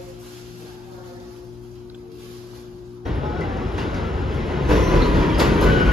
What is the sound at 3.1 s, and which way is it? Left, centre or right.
Train, centre.